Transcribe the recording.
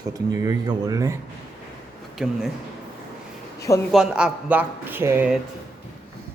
거든요. 여기가 원래 바뀌었네. 현관 앞 마켓.